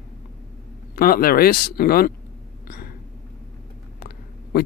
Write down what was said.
Oh, there it is. Hang on. We